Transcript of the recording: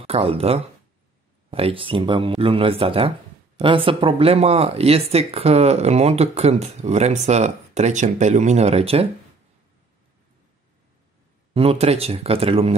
caldă. Aici schimbăm luminozitatea. Însă problema este că în momentul când vrem să trecem pe lumină rece, nu trece către lumină.